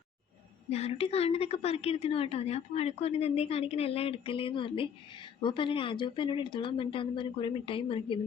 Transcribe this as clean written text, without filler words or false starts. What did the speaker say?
ഞാനൊട്ട് കാണുന്നതൊക്കെ പറക്കിയെടുത്തിടും കേട്ടോ. ഞാൻ അപ്പോൾ വഴക്ക് പറഞ്ഞത് എന്തേ കാണിക്കണ എല്ലാം എടുക്കല്ലേ എന്ന് പറഞ്ഞ്. അപ്പോൾ പറഞ്ഞ രാജുപ്പ എന്നോട് എടുത്തോളാൻ പറഞ്ഞിട്ടാന്ന് പറഞ്ഞ് കുറേ മിഠായി പറക്കിയിരുന്നു.